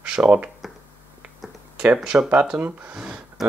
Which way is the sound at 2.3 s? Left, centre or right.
Centre.